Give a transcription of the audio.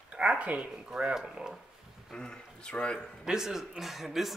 I can't even grab them all. That's right. This is